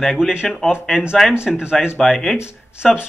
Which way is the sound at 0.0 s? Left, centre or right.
Centre.